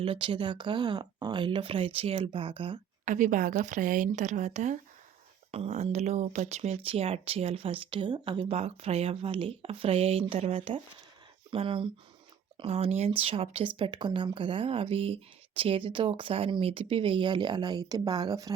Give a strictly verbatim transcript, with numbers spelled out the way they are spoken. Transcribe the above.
వచ్చేదాకా ఆయిల్లో ఫ్రై చేయాలి బాగా. అవి బాగా ఫ్రై అయిన తర్వాత అందులో పచ్చిమిర్చి యాడ్ చేయాలి ఫస్ట్. అవి బాగా ఫ్రై అవ్వాలి. ఫ్రై అయిన తర్వాత మనం ఆనియన్స్ చాప్ చేసి పెట్టుకున్నాం కదా, అవి చేతితో ఒకసారి మెదిపి వేయాలి. అలా అయితే బాగా ఫ్రై.